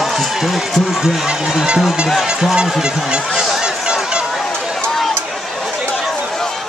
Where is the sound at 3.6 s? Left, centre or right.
Right.